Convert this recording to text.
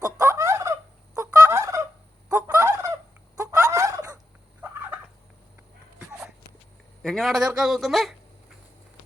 എങ്ങനെയാണ് ചെറുക്കാ കൊക്കുന്നേ?